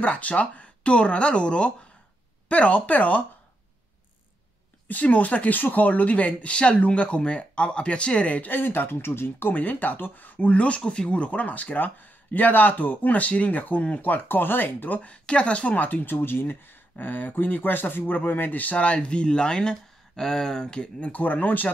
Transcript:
Braccia, torna da loro, però si mostra che il suo collo si allunga come a piacere, è diventato un Chojin, come è diventato un losco figuro con la maschera, gli ha dato una siringa con qualcosa dentro che ha trasformato in Chojin. Quindi questa figura probabilmente sarà il villain, che ancora non ci ha.